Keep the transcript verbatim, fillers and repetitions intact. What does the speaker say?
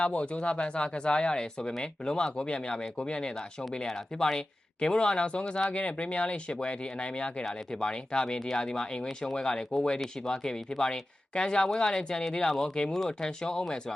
ဖို့စူးစမ်းပန်းစားကစားရတယ်ဆိုပေမဲ့ဘလို့မှဂိုးပြတ်မရပဲဂိုးပြတ်နဲ့သာအရှုံးပေးလိုက်ရတာဖြစ်ပါတယ်။ဂိမ်းမတို့ကနောက်ဆုံးကစားခဲ့တဲ့ပရီးမီးယားလိရှစ်ပွဲအထိအနိုင်မရခဲ့တာလည်းဖြစ်ပါတယ်။ဒါ့အပြင်ဒီရာသီမှာအိမ်ကွင်းရှုံးပွဲကလည်းကိုးပွဲအထိရှိသွားခဲ့ပြီဖြစ်ပါတယ်။ကန်ရှာပွဲကလည်းကျန်နေသေးတာမို့ဂိမ်းမူတို့ထပ်ရှုံးအောင်မယ်ဆိုတာ